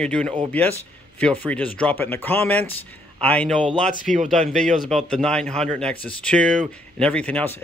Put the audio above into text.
You're doing OBS, feel free to just drop it in the comments. I know lots of people have done videos about the 900 Nexus 2 and everything else.